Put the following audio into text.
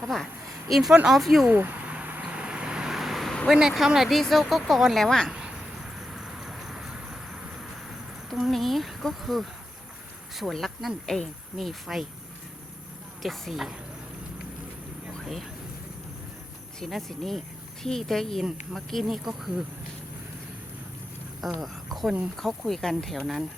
ป่ะ In front of you when I come like this ก็ก่อนแล้วอะตรงนี้ก็คือสวนรักนั่นเอง มีไฟเจ็ดสีโอเค สีนั่นสีนี่ที่ได้ยินเมื่อกี้นี่ก็คือ คนเขาคุยกันแถวนั้น